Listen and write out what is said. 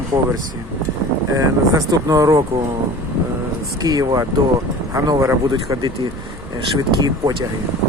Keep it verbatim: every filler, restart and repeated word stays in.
Поверсі. Е, З наступного року е, з Києва до Ганновера будуть ходити е, швидкі потяги.